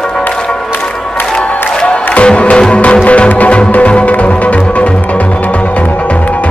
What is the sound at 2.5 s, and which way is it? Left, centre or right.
Music, left.